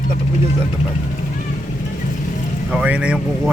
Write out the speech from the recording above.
Tapat mo dyan sa tapat. Okay na yung kukuha.